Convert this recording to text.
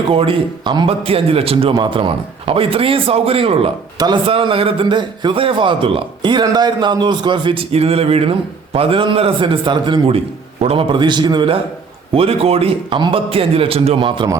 കോടി 55 ലക്ഷം രൂപ മാത്രമാണ്. അപ്പൊ ഇത്രയും സൗകര്യങ്ങളുള്ള തലസ്ഥാന നഗരത്തിന്റെ ഹൃദയഭാഗത്തുള്ള ഈ 2400 സ്ക്വയർ ഫീറ്റ് ഇരുനില വീടിനും 11.5 സെന്റ് സ്ഥലത്തിനും കൂടി ഉടമ പ്രതീക്ഷിക്കുന്ന വില 1 കോടി 55 ലക്ഷം രൂപ മാത്രമാണ്.